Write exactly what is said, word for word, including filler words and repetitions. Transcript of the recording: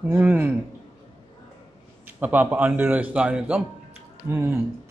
Mmm. Mapapa-under rice tayo nito. Mmm.